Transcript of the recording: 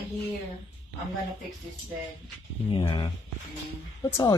Here, I'm gonna fix this bed. Yeah. That's all.